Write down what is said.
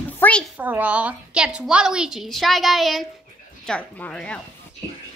Free for all gets Waluigi, Shy Guy, and Dark Mario.